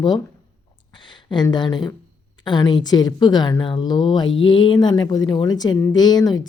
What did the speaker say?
എന്താണ് ആണ് ഈ ചെരുപ്പ് കാണുക. അല്ലോ അയ്യേന്ന് പറഞ്ഞപ്പോൾ ഇതിന് ഓള് ചെന്തേന്ന് ചോദിച്ചു.